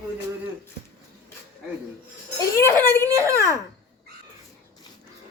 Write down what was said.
এদিকে নিয়ে আসো না, এদিকে নিয়ে আসো না।